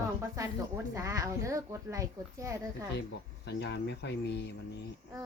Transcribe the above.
น้องประสันก็อดสาเอาเด้อกดไลค์กดแชร์เด้อค่ะ FC บอกสัญญาณไม่ค่อยมีวันนี้